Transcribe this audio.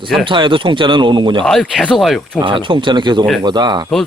3차에도 총채는 오는군요. 아유, 계속 와요, 총채는. 아, 총채는 계속 오는 거다. 그